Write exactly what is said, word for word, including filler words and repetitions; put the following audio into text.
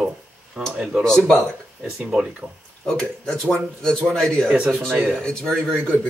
¿No? El dolor Symbolic. Es simbólico. Okay, that's one. That's one idea. It's, Esa es una idea. uh, It's very, very good.